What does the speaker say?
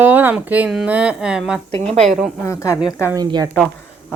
അപ്പോൾ നമുക്ക് ഇന്ന് മത്തങ്ങയും പയറും കറി വെക്കാൻ വേണ്ടിയാട്ടോ.